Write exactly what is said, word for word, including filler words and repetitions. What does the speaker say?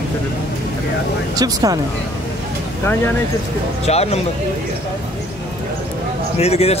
Chips खाने कहाँ जाना है चिप्स के? चार नंबर। नहीं तो किधर।